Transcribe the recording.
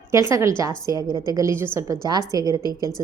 ಕೆಲಸಗಳು ಜಾಸ್ತಿ ಆಗಿರುತ್ತೆ, ಗಲೀಜು ಸ್ವಲ್ಪ ಜಾಸ್ತಿ ಆಗಿರುತ್ತೆ ಈ ಕೆಲಸ.